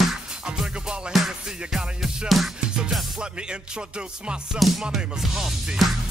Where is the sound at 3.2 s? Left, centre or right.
Right.